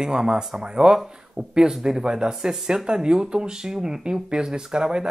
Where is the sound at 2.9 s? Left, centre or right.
Centre.